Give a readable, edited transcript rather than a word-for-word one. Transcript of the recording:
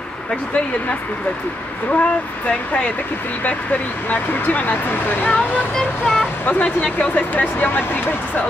Takže to je jedna z tých vecí. Druhá scénka je taký príbeh, ktorý nakrútime na cintoríne. Poznáte nejaké ozaj strašidelné príbehy, čo sa